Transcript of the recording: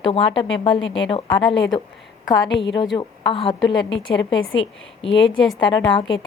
మాట మిమ్మల్ని నేను అనలేదు. కానీ ఈరోజు ఆ హద్దులన్నీ చెరిపేసి ఏం చేస్తానో నాకే.